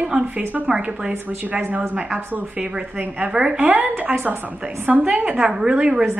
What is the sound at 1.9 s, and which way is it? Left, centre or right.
Speech, right.